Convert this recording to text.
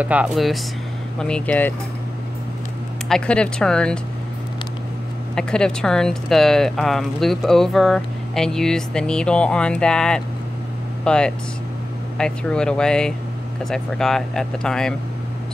It got loose. Let me get, I could have turned the loop over and used the needle on that, but I threw it away because I forgot at the time.